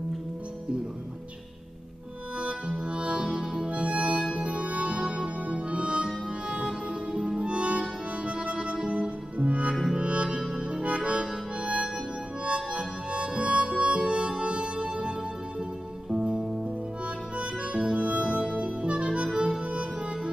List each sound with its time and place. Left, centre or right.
2.9 s music: right
3.7 s music: right
5.5 s harmonica: right
7.2 s music: right
7.4 s music: right
10.7 s accordion: right
11.1 s harmonica: right
16.1 s music: right
17.4 s harmonica: right
18.5 s music: right